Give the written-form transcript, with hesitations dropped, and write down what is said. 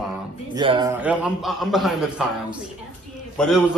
Yeah, I'm behind the times. But it was.